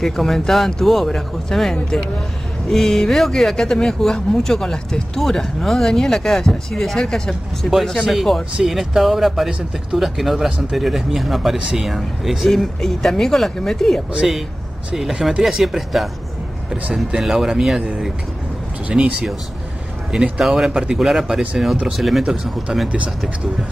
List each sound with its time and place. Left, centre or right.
0.0 s speech: centre
11.5 s speech: centre
11.8 s speech: centre
14.2 s speech: centre
17.2 s speech: centre
18.9 s speech: right; by 22.8 s centre